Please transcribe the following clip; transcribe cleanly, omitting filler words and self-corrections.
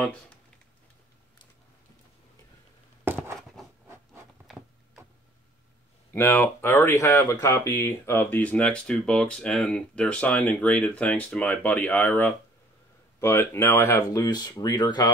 Now, I already have a copy of these next two books, and they're signed and graded thanks to my buddy Ira. But now I have loose reader copies.